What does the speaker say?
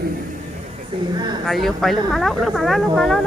เร็วไฟเริ่มมาแล้วเริ่มมาแล้วเริ่มมาแล้ว